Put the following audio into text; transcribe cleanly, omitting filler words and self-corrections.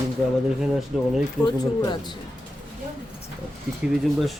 কিন্তু আমাদের এখানে আসলে অনেক রকমের প্রচুর আছে। পৃথিবী জুম্বা।